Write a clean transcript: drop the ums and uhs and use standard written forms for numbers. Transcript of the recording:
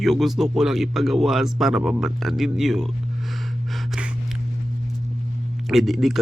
Gusto ko lang ipagawas para mamatan ninyo. Hindi.